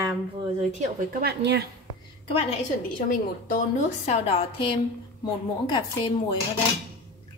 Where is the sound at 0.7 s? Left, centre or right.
Right.